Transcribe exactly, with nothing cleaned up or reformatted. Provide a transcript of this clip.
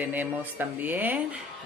Tenemos también.